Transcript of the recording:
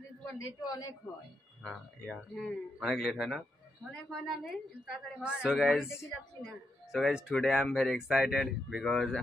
তোমার লেটও অনেক হয়। হ্যাঁ, ইয়া। হ্যাঁ। অনেক লেট হয় না? অনেক হয় না রে, তাড়াতাড়ি হয়। So guys, দেখে যাচ্ছি না। So guys, today I'm very excited because